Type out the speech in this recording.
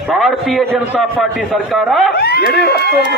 ಭಾರತೀಯ ಜನತಾ ಪಾರ್ಟಿ ಸರ್ಕಾರ ಯಡಿಯೂರಪ್ಪ.